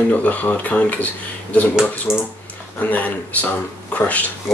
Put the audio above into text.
Not the hard kind because it doesn't work as well. And then some crushed.